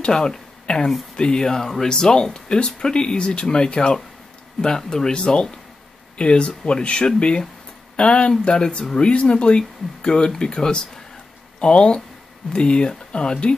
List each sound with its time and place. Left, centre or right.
0.0 s speech: left